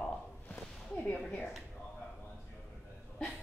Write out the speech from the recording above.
Maybe over here.